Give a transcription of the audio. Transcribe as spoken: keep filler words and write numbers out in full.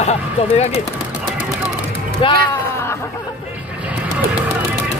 Coba lagi. Ya.